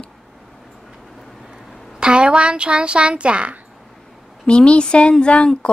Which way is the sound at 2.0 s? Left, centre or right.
Right.